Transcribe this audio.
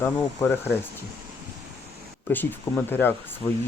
Даному перехресті. Пишіть в коментарях свої.